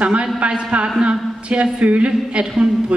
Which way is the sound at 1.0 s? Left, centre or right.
Right.